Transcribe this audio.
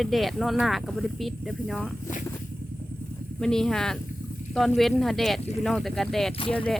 แดดเนาะหน้าก็บ่ได้ปิดเด้อพี่น้อง มื้อนี้ฮะ ตอนเว้นฮะแดดอยู่พี่น้องแต่ก็แดดเดียวแดด